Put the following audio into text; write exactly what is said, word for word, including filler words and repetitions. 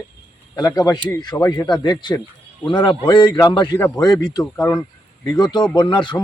এলাকাবাসী সবাই সেটা দেখছেন। ওনারা ভয়ে, এই গ্রামবাসীরা ভয়ে ভীত, কারণ বিগত বন্যার সময়।